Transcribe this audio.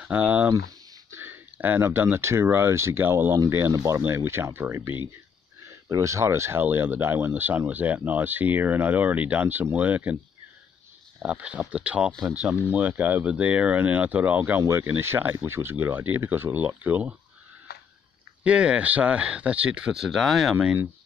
And I've done the two rows that go along down the bottom there, which aren't very big. But it was hot as hell the other day when the sun was out and I was here, and I'd already done some work and up the top and some work over there, and then I thought I'll go and work in the shade, which was a good idea because it was a lot cooler. Yeah, so that's it for today. I mean,